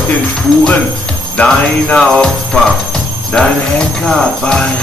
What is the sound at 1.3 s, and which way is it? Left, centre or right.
Speech, centre.